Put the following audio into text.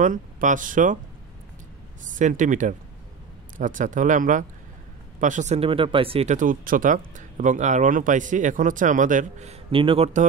500 centimetre. আচ্ছা, তাহলে আমরা 500 সেন্টিমিটার পাইছি, এটা তো উচ্চতা, এবং R1ও পাইছি। এখন হচ্ছে আমাদের নির্ণয় করতে হবে।